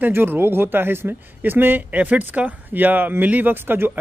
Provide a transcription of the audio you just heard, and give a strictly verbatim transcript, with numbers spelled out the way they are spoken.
जो रोग होता है इसमें इसमें एफिड्स का या मिलीबग्स का जो।